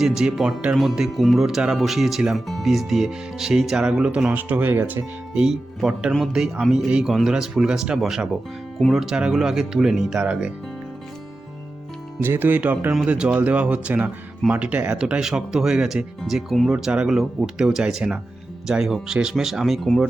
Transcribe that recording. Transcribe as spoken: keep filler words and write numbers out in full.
যে যে পটটার মধ্যে কুমড়োর চারা বসিয়েছিলাম বীজ দিয়ে, সেই চারাগুলো তো নষ্ট হয়ে গেছে। এই পটটার মধ্যেই আমি এই গন্ধরাজ ফুল গাছটা বসাবো। কুমড়োর চারাগুলো আগে তুলে নিই তার আগে। যেহেতু এই টবটার মধ্যে জল দেওয়া হচ্ছে না, মাটিটা এতটাই শক্ত হয়ে গেছে যে কুমড়োর চারাগুলো উঠতেও চাইছে না। যাই হোক, শেষমেশ আমি কুমড়োর।